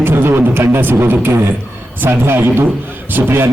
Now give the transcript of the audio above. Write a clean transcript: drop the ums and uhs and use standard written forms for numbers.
ಥರದ ಒಂದು ತಂಡ ಸಿಗೋದಕ್ಕೆ ಸಾಧ್ಯ ಆಗಿದ್ದು ಸುಪ್ರಿಯಾ.